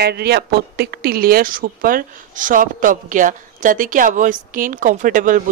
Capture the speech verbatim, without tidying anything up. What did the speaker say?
ᱯᱮᱰ ᱨᱮᱭᱟᱜ ᱯᱨᱚᱛᱛᱮᱠᱴᱤ layer super soft top ᱜᱮᱭᱟ, ᱡᱟᱛᱮ ᱠᱤ ᱟᱵᱚ ᱥᱠᱤᱱ ᱠᱚᱢᱯᱷᱚᱨᱴᱮᱵᱚᱞ᱾